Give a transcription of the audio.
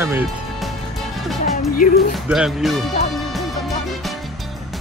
It. Damn you. Damn you. Damn you.